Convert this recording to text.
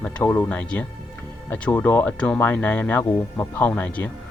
မထုတ်လုပ်နိုင်ခြင်း၊အချို့သောအတွင်းပိုင်းနံရံများကိုမဖောက်နိုင်ခြင်း။